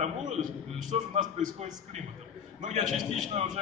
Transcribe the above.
Тому, что же у нас происходит с климатом. Ну, я частично уже